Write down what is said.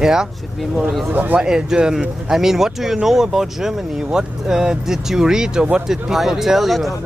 Yeah. Should be more easy. I mean, what do you know about Germany? What did you read or what did people tell you?